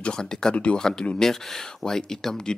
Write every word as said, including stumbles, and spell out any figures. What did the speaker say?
Joxante kaddu, di waxante lu neex, waaye itam di.